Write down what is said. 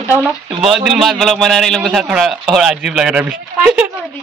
बहुत दिन बाद ब्लॉग बना रहे हैं लोगों के साथ, थोड़ा और अजीब लग रहा है अभी।